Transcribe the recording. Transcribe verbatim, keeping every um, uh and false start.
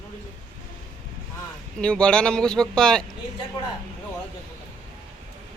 ನೀವು ಬಡಾನ ಮುಗಿಸ್ಬೇಕಪ್ಪ. ನೀನ್ ಜಗ್ ಕೊಡ, ಹಂಗ ಒಳಗೆ ಜಗ್.